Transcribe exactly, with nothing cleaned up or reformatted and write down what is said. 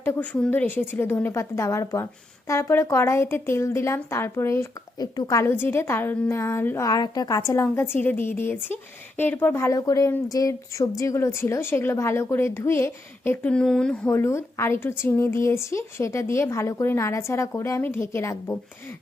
খুব সুন্দর এসেছিলো ধনে পাতা দেওয়ার পর। তারপরে কড়াইতে তেল দিলাম, তারপরে একটু কালো জিরে, তার আর একটা কাঁচা লঙ্কা চিড়ে দিয়ে দিয়েছি। এরপর ভালো করে যে সবজিগুলো ছিল সেগুলো ভালো করে ধুয়ে একটু নুন, হলুদ আর একটু চিনি দিয়েছি। সেটা দিয়ে ভালো করে নাড়াচাড়া করে আমি ঢেকে রাখবো।